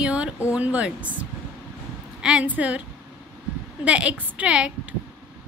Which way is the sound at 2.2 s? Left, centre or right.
Centre.